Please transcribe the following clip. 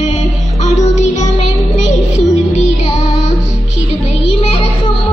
அனுதினம் என்னை சூழ்ந்திட கிருபையும் இரக்கமும்.